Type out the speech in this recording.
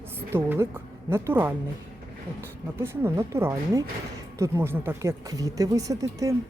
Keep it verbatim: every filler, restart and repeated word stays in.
Столик натуральний. От написано "натуральний". Тут можна так, як квіти висадити.